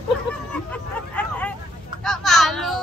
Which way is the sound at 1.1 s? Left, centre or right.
Centre.